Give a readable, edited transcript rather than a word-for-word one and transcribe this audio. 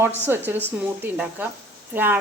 Oats വെച്ചൊരു smoothie ഉണ്ടാക്കാം. രാവിലെ.